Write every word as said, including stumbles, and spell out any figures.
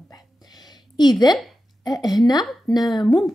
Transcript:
إذا هنا ممكن.